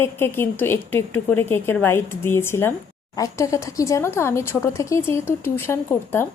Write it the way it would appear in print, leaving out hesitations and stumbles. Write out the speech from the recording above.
প্রত্যেককে কিন্তু একটু একটু করে কেকের বাইট দিয়েছিলাম। একটা কথা কি জানো তো, আমি ছোট থেকেই যেহেতু টিউশন করতাম,